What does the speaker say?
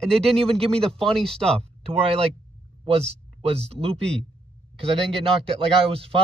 And they didn't even give me the funny stuff to where I like was loopy because I didn't get knocked out. Like I was fine.